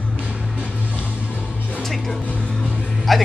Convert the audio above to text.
Tinker. I think.